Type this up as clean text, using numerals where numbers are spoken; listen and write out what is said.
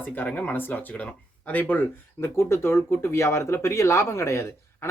ராசிக்காரங்க மனசுல வச்சுக்கிடணும். அதே போல் இந்த கூட்டு தொழில் கூட்டு வியாபாரத்தில் பெரிய லாபம் கிடையாது.